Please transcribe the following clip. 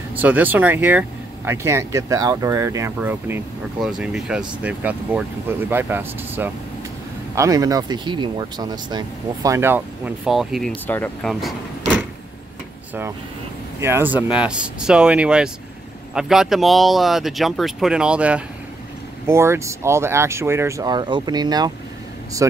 So this one right here, I can't get the outdoor air damper opening or closing because they've got the board completely bypassed. So I don't even know if the heating works on this thing. We'll find out when fall heating startup comes. So yeah, this is a mess. So anyways, I've got them all, the jumpers put in all the boards, all the actuators are opening now. So